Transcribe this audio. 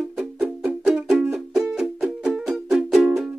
(no speech)